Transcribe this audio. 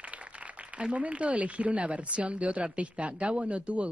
Al momento de elegir una versión de otro artista, Gabo no tuvo